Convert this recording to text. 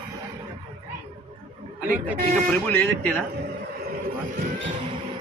అంటే ఇంకా ప్రభు లేనట్టేనా?